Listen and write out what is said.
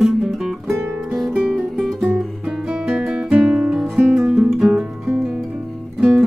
(no speech)